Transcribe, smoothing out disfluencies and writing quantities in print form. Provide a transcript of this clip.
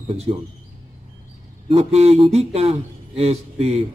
Suspensión. Lo que indica este